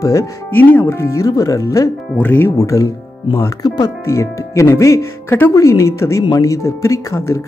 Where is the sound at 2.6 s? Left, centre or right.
Left.